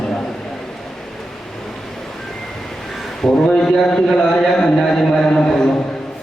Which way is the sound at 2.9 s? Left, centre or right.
Centre.